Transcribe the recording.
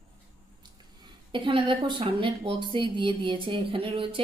এখানে দেখো সামনের বক্সেই দিয়ে দিয়েছে, এখানে রয়েছে।